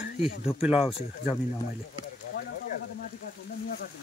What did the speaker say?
यी धुप्पी लगाएको छु जमिनमा मैले।